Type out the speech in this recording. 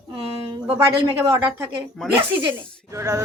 Bridal মেকআপের order থাকে বিয়ের সিজনে। ভিডিওটা।